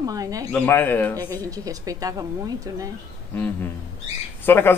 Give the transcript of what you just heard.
Mãe, né? Da mãe, é. É que a gente respeitava muito, né? Uhum. A senhora casou